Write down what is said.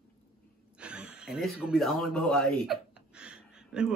And this is going to be the only bowl I eat.